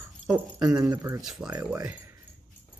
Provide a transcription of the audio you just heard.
Oh, and then the birds fly away.